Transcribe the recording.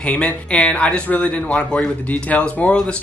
Payment, and I just really didn't want to bore you with the details. Moral of the